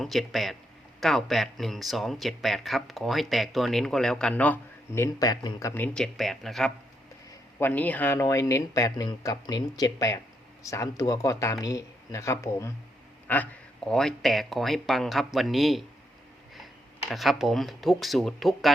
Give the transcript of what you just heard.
78 981278 ครับ ขอให้แตกตัวเน้นก็แล้วกันเนาะเน้น 81 กับเน้น 78 นะครับ วันนี้ฮานอยเน้น 81 กับเน้น 78 3 ตัวก็ตามนี้นะครับผม อ่ะขอให้แตกขอให้ปังครับวันนี้ นะครับผมทุกสูตรทุกการ